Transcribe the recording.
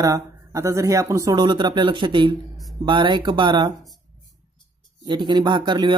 आता जर हे आपण सोडवलं तर आपल्या लक्षात येईल 12 1 12, या ठिकाणी भागाकार लिहूया.